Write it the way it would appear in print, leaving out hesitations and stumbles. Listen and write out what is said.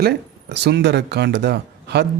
ಸುಂದರಕಾಂಡದ.